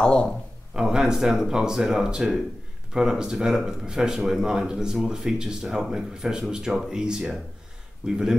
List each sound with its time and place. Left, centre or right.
0.0 s a man's voice: centre
0.7 s speech: centre